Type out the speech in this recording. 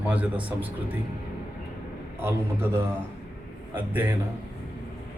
ಸಮಾಜದ ಸಂಸ್ಕೃತಿ, ಹಾಲುಮತದ ಅಧ್ಯಯನ.